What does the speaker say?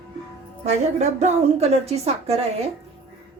माझ्याकडं ब्राऊन कलरची साखर आहे.